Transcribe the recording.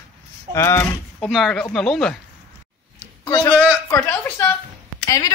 Op naar Londen. Korte overstap. En weer.